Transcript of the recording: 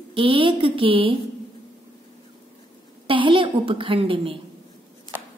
एक के पहले उपखंड में।